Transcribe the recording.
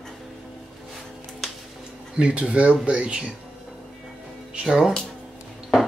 Niet te veel, een beetje. Zo.